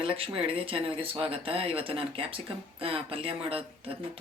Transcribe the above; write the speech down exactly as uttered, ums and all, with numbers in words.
ಲಕ್ಷ್ಮಿ ಅಡುಗೆ ಚಾನಲ್ಗೆ ಸ್ವಾಗತ. ಇವತ್ತು ನಾನು ಕ್ಯಾಪ್ಸಿಕಮ್ ಪಲ್ಯ ಮಾಡೋದನ್ನು.